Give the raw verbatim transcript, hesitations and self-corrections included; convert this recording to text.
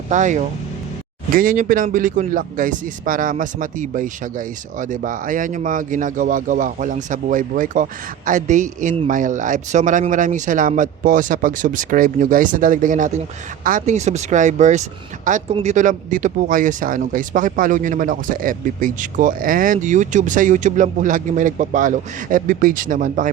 Tayo. Ganyan yung pinangbili kong lock, guys, is para mas matibay siya, guys. O, 'di ba? Ayan yung mga ginagawa-gawa ko lang sa buhay-buhay ko. A day in my life. So maraming maraming salamat po sa pag-subscribe nyo, guys. Nadadagdagan natin yung ating subscribers. At kung dito lang dito po kayo sa ano, guys, paki-follow nyo naman ako sa F B page ko and YouTube. Sa YouTube lang po lagi may nagpa-follow. F B page naman, paki